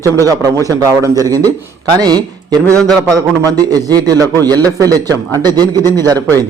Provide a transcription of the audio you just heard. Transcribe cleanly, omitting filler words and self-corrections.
హెచ్ఎంలుగా promotion రావడం జరిగింది. కానీ 811 మంది ఎస్జిటిలకు ఎల్ఎఫ్ఎల్ హెచ్ఎం అంటే దీనికి సరిపోయింది.